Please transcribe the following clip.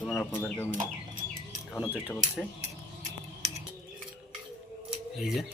চলুন আপনাদেরকে আমি দেখানোর চেষ্টা করছি। এই যে।